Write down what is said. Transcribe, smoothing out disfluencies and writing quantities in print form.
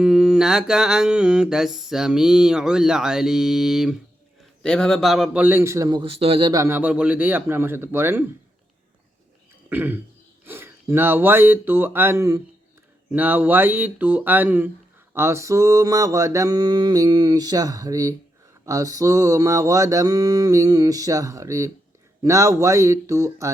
ইন্নাকা আনতাস সামিউল আলিম। তো এভাবে বারবার পড়লে ইনশাআল্লাহ মুখস্থ হয়ে যাবে। আমি আবার বলে দিই, আপনারা আমার সাথে পড়েন। নাওয়াইতু আন আসুমা গাদাম মিন শাহরি, আসুমা গাদাম মিন শাহরি, নাওয়াইতু।